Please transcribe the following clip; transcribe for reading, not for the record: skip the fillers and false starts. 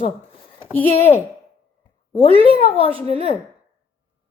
이게 원리라고 하시면은.